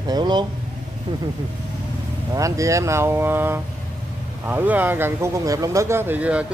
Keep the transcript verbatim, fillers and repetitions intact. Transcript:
Thiệu luôn. Anh chị em nào ở gần khu công nghiệp Long Đức á, thì cứ.